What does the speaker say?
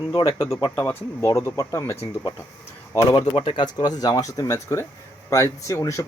সুন্দর একটা দোপাট্টা পাচ্ছেন, বড় dupatta, matching dupatta, all over দোপাট্টায় কাজ করা আছে, জামার সাথে ম্যাচ করে। প্রাইস দিচ্ছি 1900।